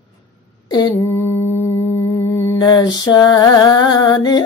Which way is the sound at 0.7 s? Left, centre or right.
Centre.